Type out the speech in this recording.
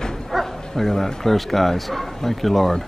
Look at that, clear skies. Thank you, Lord.